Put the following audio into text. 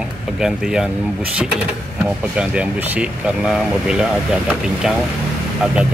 Pergantian busi ya, mau pergantian busi karena mobilnya agak-agak pincang, agak.